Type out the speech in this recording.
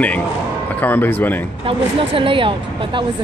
I can't remember who's winning. That was not a layout, but that was a